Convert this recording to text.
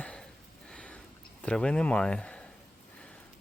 Трави немає.